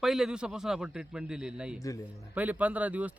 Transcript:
पहिल्या दिवसापासून आपण ट्रीटमेंट दिलेली नाही. दिलेलं नाही. पहिले 15 दिवस.